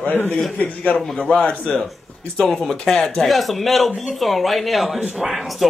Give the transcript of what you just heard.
Right? Nigga kicks, you got him from a garage sale. You stole him from a cab taxi. You got some metal boots on right now. Like, stole.